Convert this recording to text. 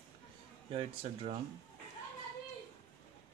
Here it's a drum.